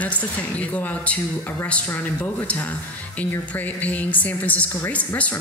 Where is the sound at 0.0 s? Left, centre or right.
Centre.